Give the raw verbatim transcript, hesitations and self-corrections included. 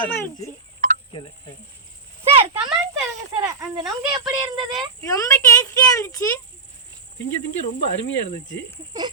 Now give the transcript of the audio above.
இருந்துச்சு. கேளு. Sir, comment சொல்லுங்க சார், அந்த நொங்கு எப்படி இருந்தது? ரொம்ப டேஸ்டியா இருந்துச்சு. திங்க திங்க ரொம்ப அருமையா இருந்துச்சு.